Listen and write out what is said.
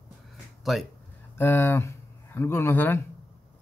طيب، هنقول مثلا.